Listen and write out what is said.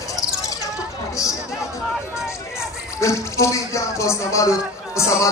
Me can't cuss nobody.